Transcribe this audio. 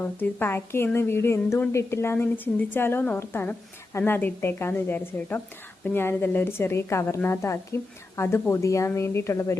ഇത് പാക്ക് ചെയ്യുന്ന വീഡിയോ എന്തുകൊണ്ട് ഇട്ടില്ല എന്ന് ഇനി ചിന്തിച്ചാലോ എന്ന് ഓർത്താണ് എന്നാൽ അത് ഇട്ടേക്കാമെന്ന് വിചാരിച്ചു കേട്ടോ. അപ്പം ഞാനിതെല്ലാം ഒരു ചെറിയ കവറിനകത്താക്കി അത് പൊതിയാൻ വേണ്ടിയിട്ടുള്ള പരിപാടി.